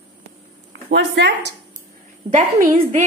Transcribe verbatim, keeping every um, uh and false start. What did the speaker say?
What's that? That means they